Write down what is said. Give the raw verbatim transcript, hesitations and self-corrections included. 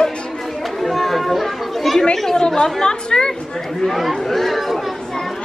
Did you make a little love monster?